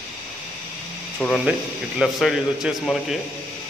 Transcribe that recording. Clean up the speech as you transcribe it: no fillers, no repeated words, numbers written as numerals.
చూడండి, ఇటు left side ఇది వచ్చేసి మనకి.